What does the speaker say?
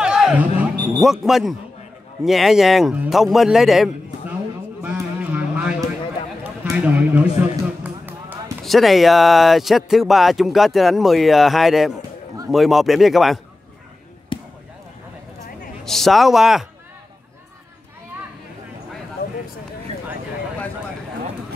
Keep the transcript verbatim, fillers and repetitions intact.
Quốc Minh nhẹ nhàng thông minh lấy điểm. Sáu ba cho Hoàng Mai. Hai đội đổi sân. Set này uh, set thứ ba chung kết cho đánh mười hai điểm, mười một điểm nha các bạn. Sáu ba.